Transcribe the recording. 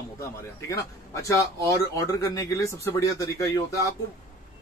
होता है हमारे यहाँ, ठीक है ना। अच्छा, और ऑर्डर करने के लिए सबसे बढ़िया तरीका ये होता है, आपको।